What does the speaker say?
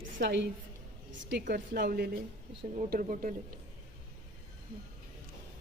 Size, stickers लावलेले, असे water bottle आहेत.